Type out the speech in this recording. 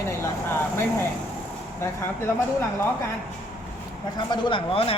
ในราคาไม่แพง นะครับ เดี๋ยวเรามาดูหลังล้อกัน นะครับ มาดูหลังล้อนะ